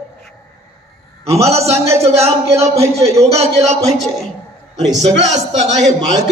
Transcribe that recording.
आम्हाला सांगायचं व्यायाम केला पाहिजे, योगा केला पाहिजे. आणि सगळं असताना हे माळकरी.